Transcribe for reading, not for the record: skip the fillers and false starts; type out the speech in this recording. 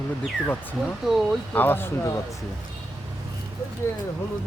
দেখতে পাচ্ছি না, আওয়াজ শুনতে পাচ্ছি।